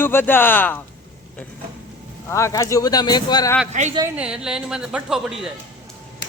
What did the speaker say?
બદામ, હા, કાજુ બદામ એકવાર આ ખાઈ જાય ને એટલે એની માથે બઠ્ઠો પડી જાય.